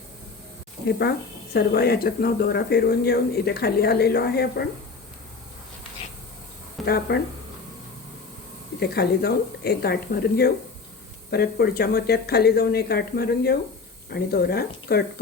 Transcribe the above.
हे पहा, सर्व याच्यातनं दोरा फिरवून घेऊन इथे खाली आलेलो आहे आपण. आता आपण इथे खाली जाऊन एक गाठ मारून घेऊ, परत पुढच्या मोत्यात खाली जाऊन एक गाठ मारून घेऊ आणि दोरा कट.